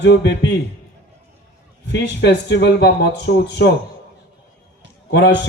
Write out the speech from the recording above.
রাজ্যব্যাপী fish festival বা মৎস্য উৎসব করার।